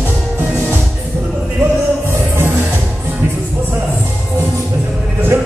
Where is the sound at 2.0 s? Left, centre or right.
Right.